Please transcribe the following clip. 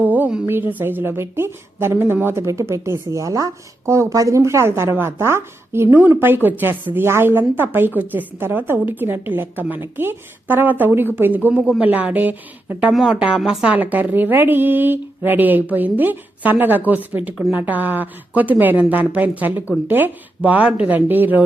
Medium సైజులో పెట్టి దాని మీద మూత పెట్టి పెట్టేసేయాల. 10 నిమిషాల తర్వాత ఈ నూనె పైకి వచ్చేస్తుంది. ఆయిల్ అంతా పైకి వచ్చేసిన తర్వాత ఉడికినట్టు లెక్క మనకి. తర్వాత ఉడికిపోయింది. గుమ్మగుమ్మలాడే tomato masala curry ready అయిపోయింది. సన్నగా కోసి పెట్టుకున్న కొత్తిమీర దానిపైన చల్లుకుంటే బాగుంటుందండి.